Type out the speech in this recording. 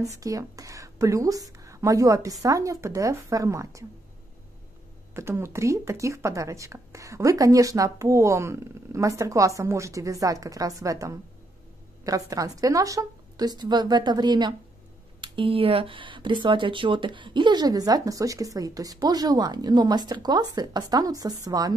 Плюс мое описание в PDF формате. Поэтому три таких подарочка. Вы, конечно, по мастер-классам можете вязать как раз в этом пространстве нашем, то есть в это время, и присылать отчеты, или же вязать носочки свои, то есть по желанию. Но мастер-классы останутся с вами.